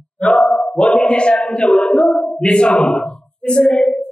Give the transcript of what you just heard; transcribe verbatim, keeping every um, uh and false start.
र वानदेखि start हुन्छ भने त्यो नेचुरल नम्बर। त्यसैले।